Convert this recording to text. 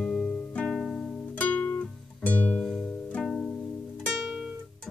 (no speech)